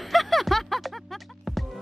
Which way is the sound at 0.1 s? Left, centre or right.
Centre.